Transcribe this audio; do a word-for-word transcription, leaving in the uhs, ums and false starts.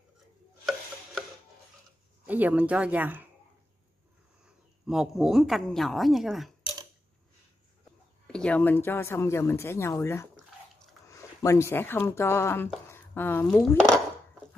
Bây giờ mình cho vào một muỗng canh nhỏ nha các bạn. Bây giờ mình cho xong giờ mình sẽ nhồi lên. Mình sẽ không cho uh, muối.